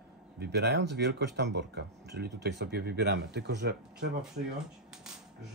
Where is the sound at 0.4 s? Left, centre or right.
Right.